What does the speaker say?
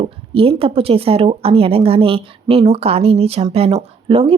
ఏం తప్పు చేశారు అని అనగానే నేను కాళీని చంపాను, లొంగి.